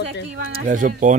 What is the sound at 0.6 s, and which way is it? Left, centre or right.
Speech, right.